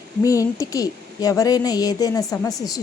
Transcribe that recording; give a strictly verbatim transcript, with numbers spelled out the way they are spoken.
మీ ఇంటికి ఎవరైనా ఏదైనా సమస్య.